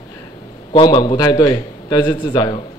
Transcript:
光芒不太对，但是至少有。